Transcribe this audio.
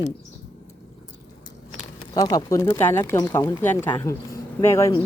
ก็ขอบคุณทุกการรับชมของเพื่อนๆค่ะ แม่ก็